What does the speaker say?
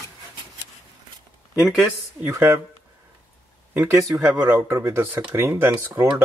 In case you have a router with a screen, then scroll